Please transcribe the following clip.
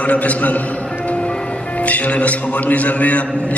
Aby jsme žili ve svobodné zemi a.